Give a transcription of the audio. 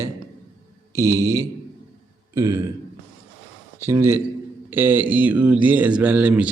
I, Ü. Şimdi E, I, Ü diye ezberlemeyeceğiz.